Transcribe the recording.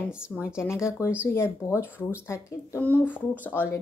মই যেনেকৈ কৈছোঁ, ইয়াত বহুত ফ্ৰুটছ থাকে। তো মোৰ ফ্ৰুটছ অলৰেডি।